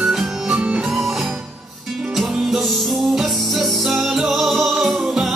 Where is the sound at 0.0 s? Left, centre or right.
Centre.